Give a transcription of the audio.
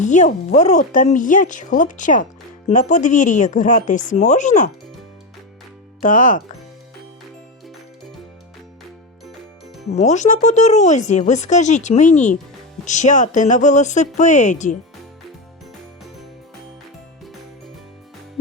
Б'є в ворота м'яч хлопчак. На подвір'ї гратись можна? Так. Можна по дорозі, ви скажіть мені, мчати на велосипеді?